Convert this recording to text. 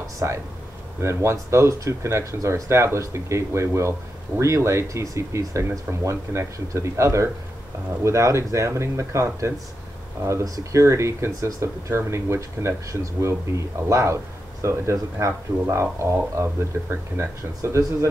Outside. And then once those two connections are established, the gateway will relay TCP segments from one connection to the other without examining the contents. The security consists of determining which connections will be allowed. So it doesn't have to allow all of the different connections. So this is